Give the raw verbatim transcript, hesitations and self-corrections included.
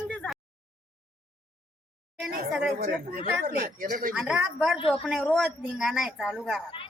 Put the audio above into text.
नाही, सगळे चेपून टाकले आणि रातभर झोप नाही, रोज धिंगाणा आहे चालू घरात.